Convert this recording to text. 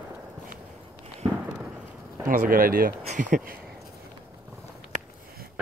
That was a good idea.